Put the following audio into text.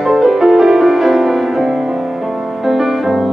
(no speech)